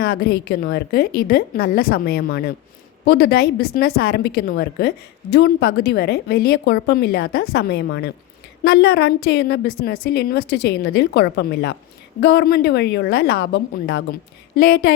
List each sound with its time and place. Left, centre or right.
0.0 s a woman's voice: left